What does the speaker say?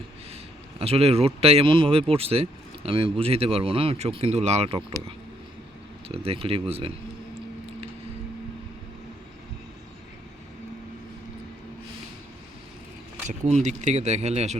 আসলে রোদটা এমনভাবে পড়ছে আমি বুঝাইতে পারবো না, চোখ কিন্তু লাল টকটকা, তো দেখলেই বুঝবেন। আচ্ছা, কোন দিক থেকে দেখালে আসলে।